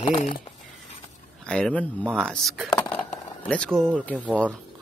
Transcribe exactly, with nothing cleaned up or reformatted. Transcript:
Hey, Iron Man mask. Let's go looking for.